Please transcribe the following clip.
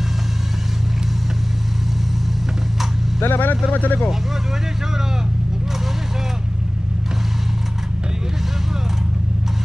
Dale para adelante, nomás, chaleco. La grúa tu derecha ahora. La grúa tu derecha.